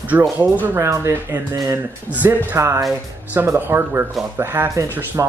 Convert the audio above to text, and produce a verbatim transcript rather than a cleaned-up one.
Drill holes around it, and then zip tie some of the hardware cloth, the half inch or smaller.